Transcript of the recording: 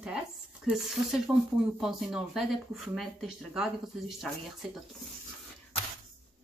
Acontece, porque se vocês vão pôr o pãozinho não levedo é porque o fermento está estragado e vocês estragam a receita toda.